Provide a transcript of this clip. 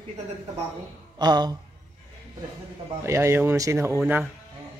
Kita na tabako. Oo. Kaya yung sinauna.